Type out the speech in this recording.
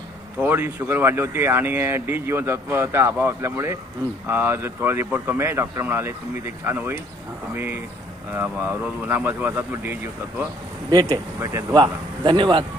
थोडी शुगर वाढली होती आणि डी जीवनसत्वाचा अभाव असल्यामुळे थोडा रिपोर्ट कमी आहे. डॉक्टर म्हणाले तुम्ही ते छान होईल, तुम्ही रोज उन्हामध्ये बसा, तुम्ही डी जीवनसत्व भेटे. वा, भेटेल तुम्हाला. धन्यवाद.